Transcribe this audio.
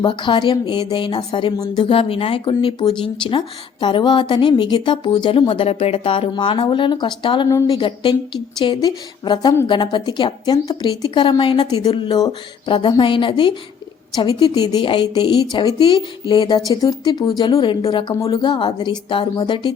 శుభకార్యం ఏదైనా సరే ముందుగా వినాయకుడిని పూజించిన తరువాతనే మిగతా పూజలు మొదలు పెడతారు. మానవులను కష్టాల నుండి గట్టెక్కించేది వ్రతం. గణపతికి అత్యంత ప్రీతికరమైన తిథుల్లో ప్రథమైనది చవితి తిథి. అయితే ఈ చవితి లేదా చతుర్థి పూజలు రెండు రకములుగా ఆదరిస్తారు. మొదటి.